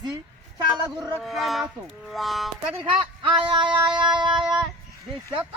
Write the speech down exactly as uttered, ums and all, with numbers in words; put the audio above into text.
শালা গরুরা খায় না তো, তাদের খা। আয় আয় আয় আয় আয় আয়, দেখছ।